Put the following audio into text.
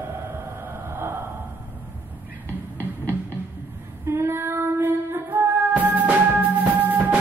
Now I'm in the bar.